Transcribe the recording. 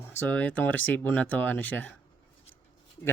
So itong resibo na to, ano siya?